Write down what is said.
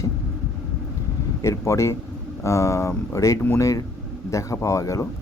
এরপরে রেড মুনের দেখা পাওয়া গেল।